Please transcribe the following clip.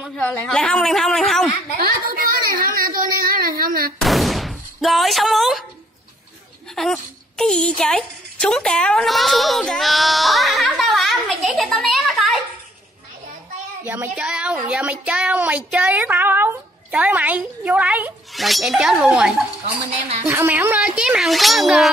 Làng không, làng không, làng không. Tôi có làng không nè, tôi đang ở làng không nè. Rồi xong luôn. Cái gì vậy trời? Súng kìa, nó bắn súng luôn kìa. Ủa không tao à, mày chỉ cho tao né nó coi. Giờ mày chơi không? Giờ mày chơi không? Mày chơi với tao không? Chơi mày, vô đây. Rồi em chết luôn rồi. Còn mình em nè. Mày không lên chiếm thằng có.